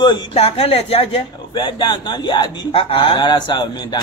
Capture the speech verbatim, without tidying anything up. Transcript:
Yìí. Dàkánlẹ̀ tí a jẹ́. Ò fẹ́ da nǹkan lé àbí? Ah, ah. Rárá sá, omi da.